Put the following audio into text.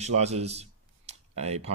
Initializes a